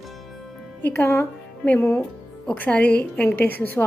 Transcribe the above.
ఇక మేము ఒకసారి వెంకటేశ్వర స్వామి.